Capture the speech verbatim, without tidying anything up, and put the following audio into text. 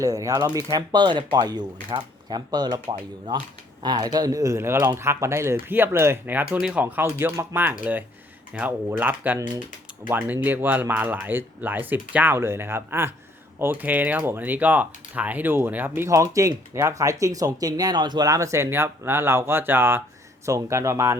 เลยนะครับเรามี camper เนี่ยปล่อยอยู่นะครับ camper เราปล่อยอยู่เนาะอ่าแล้วก็อื่นๆ แล้วก็ลองทักมาได้เลยเพียบเลยนะครับช่วงนี้ของเข้าเยอะมากๆเลยนะครับโอ้โหรับกันวันนึงเรียกว่ามาหลายหลายสิบเจ้าเลยนะครับอ่ะโอเคนะครับผมอันนี้ก็ถ่ายให้ดูนะครับมีของจริงนะครับขายจริงส่งจริงแน่นอนชัวร์ล้านเปอร์เซ็นต์ครับแล้วเราก็จะส่งกันประมาณ